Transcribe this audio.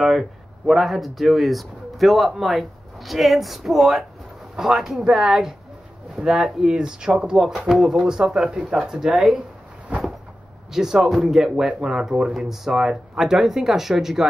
So what I had to do is fill up my JanSport hiking bag that is chock-a-block full of all the stuff that I picked up today, just so it wouldn't get wet when I brought it inside. I don't think I showed you guys